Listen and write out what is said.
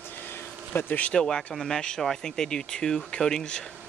But there's still wax on the mesh, so I think they do 2 coatings.